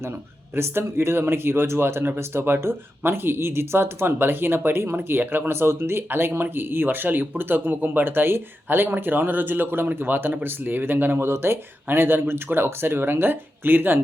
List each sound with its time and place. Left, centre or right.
0.5 s speech: right